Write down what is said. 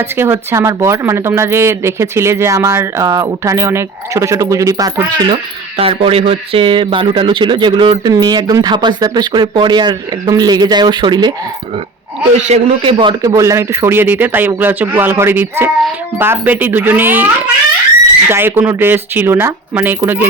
আজকে হচ্ছে আমার বর, মানে তোমরা যে দেখেছিলে যে আমার উঠানে অনেক ছোট ছোট গুজুরি পাথর ছিল, তারপরে হচ্ছে বালু টালু ছিল, যেগুলোতে মেয়ে একদম ধাপাস ধাপাস করে পড়ে আর একদম লেগে যায় ওর শরীরে। তো সেগুলোকে বরকে বললাম একটু সরিয়ে দিতে, তাই ওগুলো হচ্ছে গোয়াল ঘরে দিচ্ছে। বাপ বেটি দুজনেই গায়ে কোনো ড্রেস ছিল না, মানে কোনো।